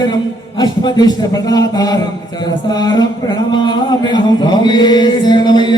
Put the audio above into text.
అశ్వతిష్ట ప్రదాతారం శాస్తారం ప్రణమామ్యహం. స్వామియే శరణమయ్యప్ప.